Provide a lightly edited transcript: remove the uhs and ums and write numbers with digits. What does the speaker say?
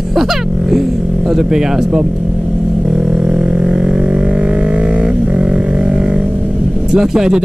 That was a big ass bump. It's lucky I did.